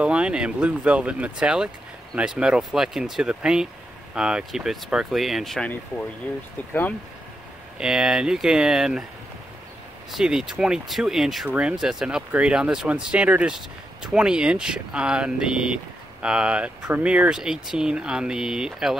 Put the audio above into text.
Line and blue velvet metallic. Nice metal fleck into the paint. Keep it sparkly and shiny for years to come. And you can see the 22-inch rims. That's an upgrade on this one. Standard is 20-inch on the Premiers, 18 on the